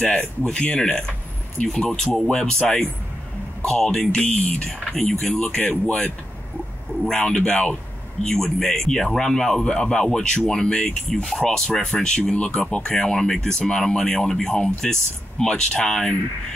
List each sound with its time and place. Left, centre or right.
0.5 s speech: centre
3.6 s speech: centre
4.9 s speech: centre
7.1 s speech: centre